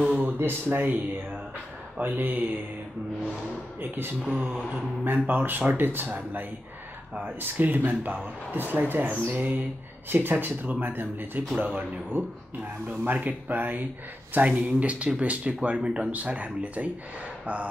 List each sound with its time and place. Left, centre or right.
0.2 s speech: right
3.8 s speech: right
8.5 s speech: right